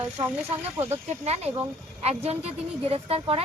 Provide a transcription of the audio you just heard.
সঙ্গে সঙ্গে পদক্ষেপ নেন এবং একজনকে তিনি গ্রেফতার করেন।